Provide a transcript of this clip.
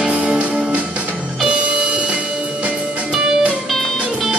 (no speech)